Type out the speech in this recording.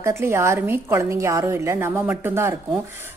பக்கத்துல யாருமே குழந்தைங்க யாரும் இல்லை, நம்ம மட்டும்தான் இருக்கோம்.